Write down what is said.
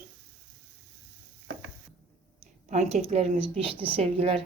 Pankeklerimiz pişti sevgiler.